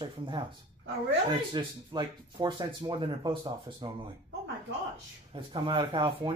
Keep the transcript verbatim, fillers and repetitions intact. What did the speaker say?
Straight from the house. Oh, really? And it's just like four cents more than the post office normally. Oh my gosh. It's come out of California.